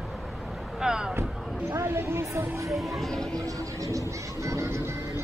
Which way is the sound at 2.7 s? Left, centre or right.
Centre.